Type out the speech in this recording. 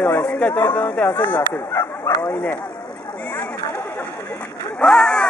しっかり止めて止めて、焦るな焦るな。ああ、いいね。